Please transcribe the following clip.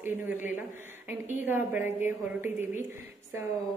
ಏನೂ ಇರಲಿಲ್ಲ. ಆ್ಯಂಡ್ ಈಗ ಬೆಳಗ್ಗೆ ಹೊರಟಿದ್ದೀವಿ. ಸೊ.